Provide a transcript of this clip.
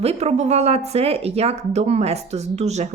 Випробувала це як доместос. Дуже